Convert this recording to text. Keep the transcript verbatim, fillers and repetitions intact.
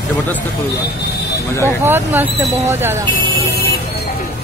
जबरदस्त है फलूदा, मजा आ गया। बहुत मस्त है, बहुत ज़्यादा।